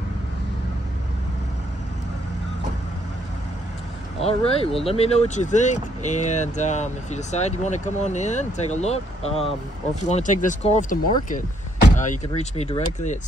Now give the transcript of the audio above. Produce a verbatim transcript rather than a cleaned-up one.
All right, well, let me know what you think, and um, if you decide you wanna come on in, take a look, um, or if you wanna take this car off the market, uh, you can reach me directly at